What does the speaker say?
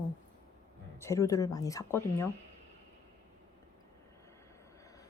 재료들을 많이 샀거든요.